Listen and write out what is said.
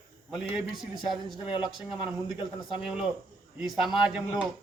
మళ్ళీ ABCD సాధించడమే లక్ష్యంగా మనం ముందుకెళ్తున్న సమయంలో ఈ సమాజంలో.